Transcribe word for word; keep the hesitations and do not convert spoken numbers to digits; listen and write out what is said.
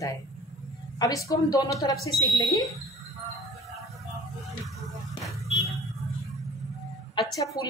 है। अब इसको हम दोनों तरफ से सेक लेंगे। अच्छा फूल।